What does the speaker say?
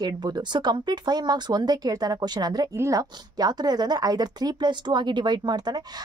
ಕೇಳ್ಬೋದು. So complete 5 marks ಒಂದೇ ಕೇಳ್ತಾನೆ ಕ್ವಶನ್ ಅಂದರೆ ಇಲ್ಲ. ಯಾವ ಥರ ಇದೆ ಅಂದರೆ ಐದರ್ 3 + 2 ಆಗಿ ಡಿವೈಡ್ ಮಾಡ್ತಾನೆ.